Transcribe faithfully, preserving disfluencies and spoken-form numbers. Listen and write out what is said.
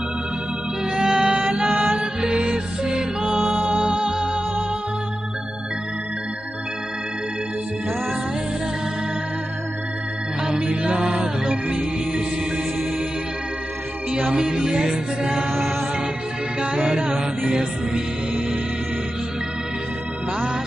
Del Altísimo. Caerán a mi lado mil y a mi diestra caerán diez mil. Mas